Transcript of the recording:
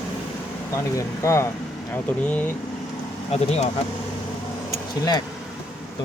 ก่อนอื่นก็เอาตัวนี้ออกครับ ชิ้นแรก